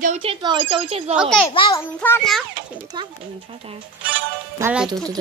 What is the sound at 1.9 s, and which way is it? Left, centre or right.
Speech, centre.